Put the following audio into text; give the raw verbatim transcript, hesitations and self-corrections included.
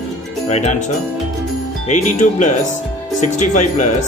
Right answer eighty-two plus sixty-five plus.